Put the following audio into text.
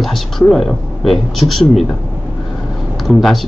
다시 풀러요. 왜? 죽습니다. 그럼 다시.